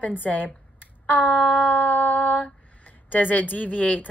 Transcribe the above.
And say, ah. Does it deviate to